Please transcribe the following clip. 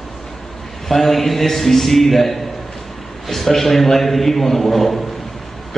Finally, in this we see that, especially in light of the evil in the world,